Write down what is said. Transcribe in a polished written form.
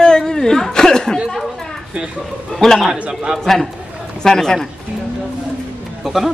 Ini. Ulang lagi. Sana. Sana, sana. Kau kenapa?